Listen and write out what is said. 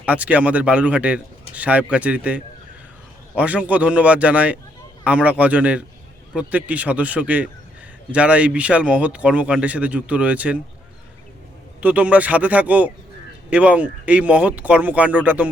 আজকে আমাদের বালুরঘাটের সাহেব কাচারিতে। অসংখ্য ধন্যবাদ জানাই আমরা কজনের প্রত্যেকটি সদস্যকে যারা এই বিশাল মহৎ কর্মকাণ্ডের সাথে যুক্ত রয়েছেন। তো তোমরা সাথে থাকো এবং এই মহৎ কর্মকাণ্ডটা তোমরা।